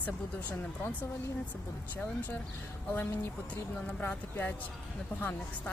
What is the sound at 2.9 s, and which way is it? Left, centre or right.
Speech, left.